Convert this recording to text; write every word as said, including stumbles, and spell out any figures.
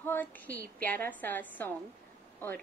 बहुत ही प्यारा सा सॉन्ग और।